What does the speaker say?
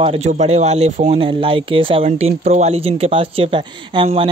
और जो बड़े वाले फ़ोन है like A17 Pro वाली जिनके पास चिप है, M1।